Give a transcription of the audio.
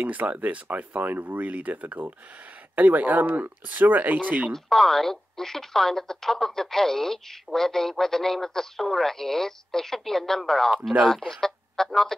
Things like this I find really difficult. Anyway, Surah 18. You should find at the top of the page where the name of the surah is, there should be a number after that. Is that not the